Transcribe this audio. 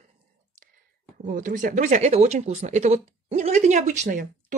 Вот, друзья, это очень вкусно. Это вот, ну, это необычное.